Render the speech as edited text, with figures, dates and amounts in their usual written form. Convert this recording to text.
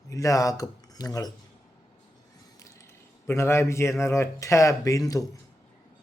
ഇല്ലാതാക്കും നിങ്ങൾ. പിണറായി വിജയൻ എന്നൊരൊറ്റ ബിന്ദു.